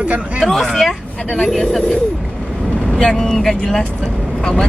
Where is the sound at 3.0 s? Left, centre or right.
Centre.